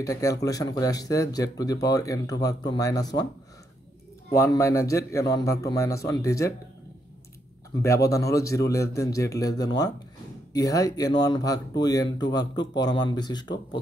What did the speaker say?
এটা ক্যালকুলেশন করে আসছে z to the power n two ভাগ two minus one, one minus z n one ভাগ two minus one dz, ব্যবধান হলো 0 less than z less than 1। ইহাই N one ভাগ two N two ভাগ two পরমান বিশিষ্ট।